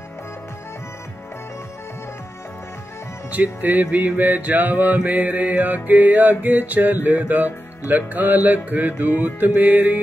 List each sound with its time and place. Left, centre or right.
3.3 s music: right